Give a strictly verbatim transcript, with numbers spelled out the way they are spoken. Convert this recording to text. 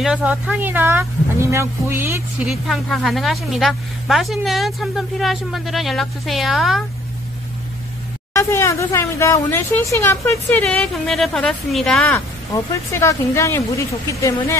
말려서 탕이나 아니면 구이, 지리탕 다 가능하십니다. 맛있는 참돔 필요하신 분들은 연락주세요. 안녕하세요, 안도사입니다. 오늘 싱싱한 풀치를 경매를 받았습니다. 어, 풀치가 굉장히 물이 좋기 때문에.